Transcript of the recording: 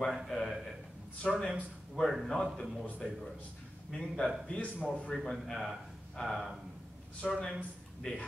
Surnames were not the most diverse, meaning that these more frequent surnames, they